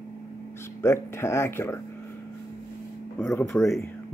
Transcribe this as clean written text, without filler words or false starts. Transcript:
Spectacular. We're looking for a